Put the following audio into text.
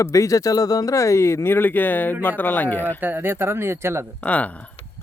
ಬೀಜ ಚೆಲ್ಲೋದು ಅಂದ್ರೆ ಈ ನೀರುಳ್ಳಿಗೆ ಇದು ಮಾಡ್ತಾರಲ್ಲ ಹಂಗೆ. ಅದೇ ಥರ ನೀರು ಚೆಲ್ಲೋದು. ಹಾಂ.